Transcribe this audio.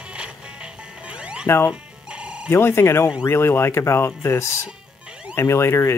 Now, the only thing I don't really like about this emulator